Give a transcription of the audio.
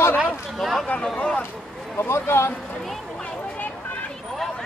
หลบรถก่อนหลบรถก่อน